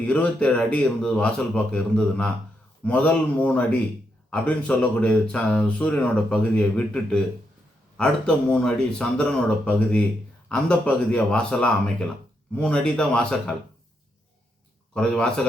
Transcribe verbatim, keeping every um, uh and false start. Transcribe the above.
இருபத்தேழு அடி இருந்தது வாசல் பக்கம் இருந்ததுன்னா முதல் மூணு அடி அப்படின்னு சொல்லக்கூடிய ச சூரியனோட பகுதியை விட்டுட்டு அடுத்த மூணு அடி சந்திரனோட பகுதி, அந்த பகுதியை வாசலாக அமைக்கலாம். மூணு அடி தான் வாசக்கால். குறைஞ்ச வாசக்கால்.